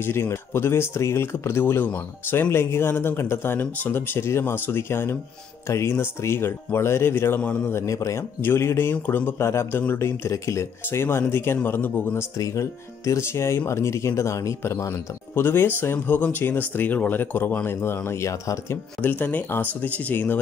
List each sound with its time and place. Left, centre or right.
0.0 s speech: left
7.8 s speech: left
8.4 s speech: left
10.3 s speech: left
10.9 s speech: left
12.4 s speech: left
17.6 s speech: left
18.9 s speech: left